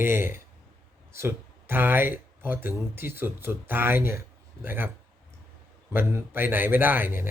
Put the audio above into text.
นี่ สุดท้ายพอถึงที่สุดสุดท้ายเนี่ยนะครับ มันไปไหนไม่ได้เนี่ย